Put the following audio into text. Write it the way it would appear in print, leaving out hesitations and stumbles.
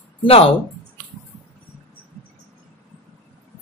Now.